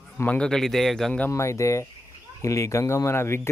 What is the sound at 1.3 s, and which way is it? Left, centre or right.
Speech, left.